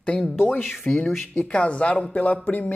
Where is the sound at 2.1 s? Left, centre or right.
Left.